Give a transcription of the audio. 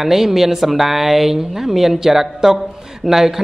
នេះមានសម្ដែងណា មានចរិតទុកនៅ។